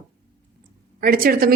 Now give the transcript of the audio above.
അടിച്ചെടുത്ത.